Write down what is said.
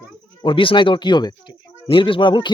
ওর বিষ নাই তো ওর কী হবে? নির্বিষ বলা ভুল।